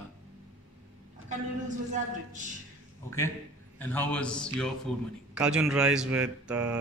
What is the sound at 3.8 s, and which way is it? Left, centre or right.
Speech, centre.